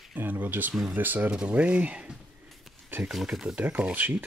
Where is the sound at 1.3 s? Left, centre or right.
Right.